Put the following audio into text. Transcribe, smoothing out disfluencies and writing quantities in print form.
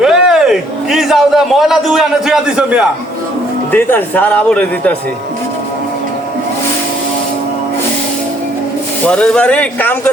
এই কি যাও দা ময়লা দুই আনে থুয়া দিছো মিয়া। দিতাছি স্যার, আবার দিতাছি। পরের বাড়ি কাম।